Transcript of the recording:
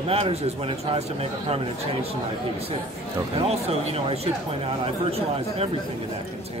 Matters is when it tries to make a permanent change to my PC. Okay. And also, you know, I should point out I virtualized everything in that container.